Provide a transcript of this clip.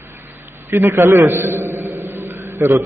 Είναι καλές ερωτήσεις.